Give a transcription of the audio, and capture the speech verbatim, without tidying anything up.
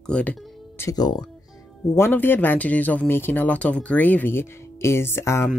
Good to go. One of the advantages of making a lot of gravy is um,